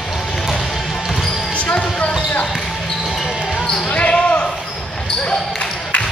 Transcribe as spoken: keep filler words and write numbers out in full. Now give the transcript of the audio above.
近いとこからでいいや。